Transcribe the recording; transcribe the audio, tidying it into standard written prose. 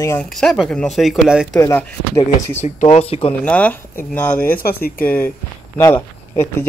Digan, ¿sabes? Para que no se con la de esto de que si soy tóxico ni nada, nada de eso, así que nada.